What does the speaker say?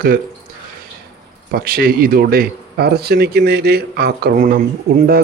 പക്ഷേ ഇതോടെ അർച്ചനയ്ക്ക് നേരെ ആക്രമണം.